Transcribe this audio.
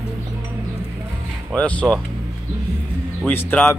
Olha só o estrago.